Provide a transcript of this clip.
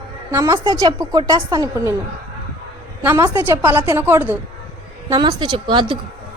నమస్తే చెప్పు, కొట్టేస్తాను ఇప్పుడు నిన్ను. నమస్తే చెప్పు, అలా తినకూడదు. నమస్తే చెప్పు, అద్దుకు.